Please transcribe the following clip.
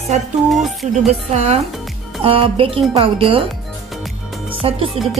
1 sudu besar baking powder, 1 sudu.